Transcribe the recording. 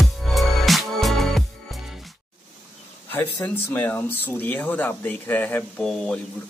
Hi friends, मैं सूर्य और आप देख रहे हैं बॉलीवुड।